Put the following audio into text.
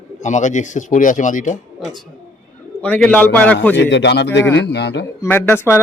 আমার কাছে এক্সেস পরে আছে মাদিটা। আচ্ছা, অনেকে লাল পায়রা খোঁজে। এই যে ডানাটা দেখে নিন, ডানাটা। ম্যাড্রাস পায়রা।